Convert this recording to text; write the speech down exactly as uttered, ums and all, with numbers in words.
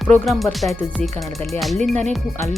Program ಬರ್ತಾಯಿತ್ತು ಜೀ ಕನ್ನಡದಲ್ಲಿ. ಅಲ್ಲಿಂದನೇ ಅಲ್ಲಿ.